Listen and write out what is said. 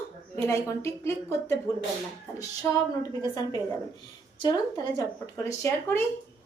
Bell আইকনটি click করতে ভুলবেন না, তাহলে সব নোটিফিকেশান পেয়ে যাবেন। চলুন তাহলে ঝটপট করে শেয়ার করি।